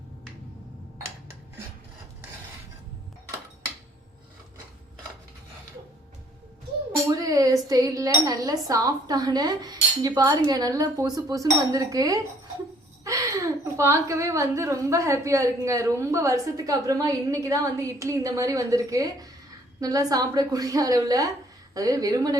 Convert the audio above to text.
ஒரு ஸ்டைலில் நல்ல சாஃப்டான, இங்கே பாருங்க, நல்லா பொசு பொசுன்னு வந்திருக்கு. பார்க்கவே வந்து ரொம்ப ஹாப்பியாக இருக்குங்க. ரொம்ப வருஷத்துக்கு அப்புறமா இன்னைக்கு தான் வந்து இட்லி இந்த மாதிரி வந்திருக்கு, நல்லா சாப்பிடக்கூடிய அளவில். அதுவே வெறுமனை.